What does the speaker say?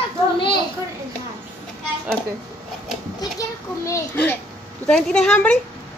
Comer. Don't cut it in half. Ok. ¿Qué quiero comer? ¿Tú también tienes hambre?